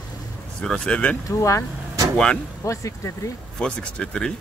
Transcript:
07 21 21 463 463.